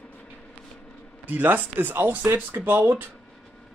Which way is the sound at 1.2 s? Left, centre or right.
Right.